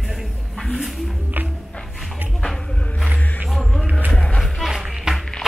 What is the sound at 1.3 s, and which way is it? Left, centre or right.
Music, right.